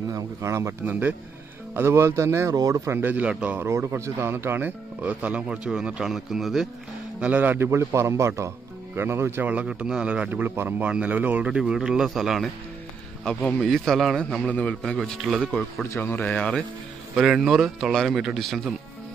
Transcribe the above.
നമുക്ക് കാണാൻ പറ്റുന്നുണ്ട്. അതുപോലെ തന്നെ റോഡ് ഫ്രണ്ടേജിലാട്ടോ. റോഡ് കുറച്ച് താന്നിട്ടാണ്, സ്ഥലം കുറച്ച് ഉയർന്നിട്ടാണ് നിൽക്കുന്നത്. നല്ലൊരു അടിപൊളി പറമ്പാട്ടോ. കിണർ വെച്ചാൽ വെള്ളം കിട്ടുന്ന നല്ലൊരു അടിപൊളി പറമ്പാണ്. നിലവിൽ ഓൾറെഡി വീടുള്ള സ്ഥലമാണ്. അപ്പം ഈ സ്ഥലമാണ് നമ്മളിന്ന് വിൽപ്പനയ്ക്ക് വെച്ചിട്ടുള്ളത്. കോഴിക്കോട് ചേളന്നൂർ AR ഒരു 800-900 മീറ്റർ ഡിസ്റ്റൻസും.